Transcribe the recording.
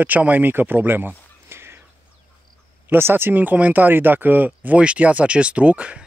Cea mai mică problemă. Lăsați-mi în comentarii dacă voi știați acest truc.